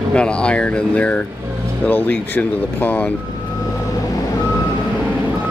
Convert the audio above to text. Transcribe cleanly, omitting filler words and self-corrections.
Amount of iron in there that'll leach into the pond.